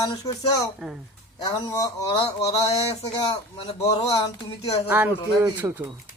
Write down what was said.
মানুষ করছো। হ্যাঁ। এখন ওরা হয়ে গেছে গা, মানে বড়, এখন তুমি তো আছো ছোট আমি তো নাকি? ছোট।